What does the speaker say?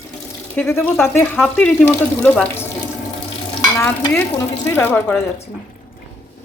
খেতে দেবো, তাতে হাতে রীতিমতো ধুলো বাজছে, না ধুয়ে কোনো কিছুই ব্যবহার করা যাচ্ছে না।